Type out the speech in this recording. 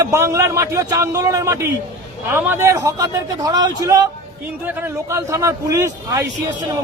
বাংলার মাটি হচ্ছে আন্দোলনের মাটি। আমাদের হকারদেরকে ধরা হয়েছিল, কিন্তু এখানে লোকাল থানার পুলিশ আইসি এসছেন।